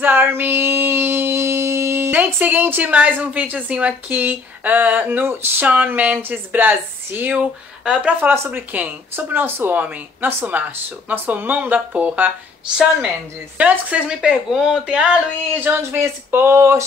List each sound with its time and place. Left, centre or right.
0.0 s a sound: right
2.0 s a sound: right
2.8 s speech: right
7.3 s speech: centre
8.2 s speech: right
13.6 s speech: right
15.8 s speech: right
16.5 s speech: right